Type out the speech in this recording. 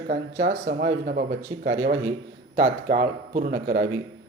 शिक्षकांच्या समायोजनाबाबतची कार्यवाही तात्काळ पूर्ण करावी.